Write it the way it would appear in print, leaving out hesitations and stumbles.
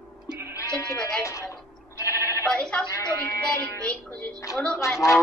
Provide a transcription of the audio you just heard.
Check my gamepad. But this house has got to be fairly big because it's we're not like.